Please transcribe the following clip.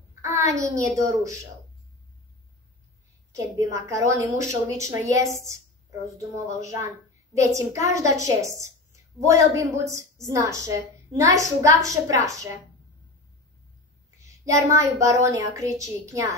анї нє дорушел. Кед би макарони мушел вично єсц, роздумовал Жан, вец им кажда чесц. Волєл бим буц, знаше, найшугавше праше. Лярмаю барони, акричи и княз.